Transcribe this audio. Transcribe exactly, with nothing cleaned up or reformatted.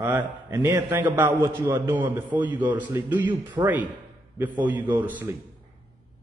All right. And then think about what you are doing before you go to sleep. Do you pray before you go to sleep?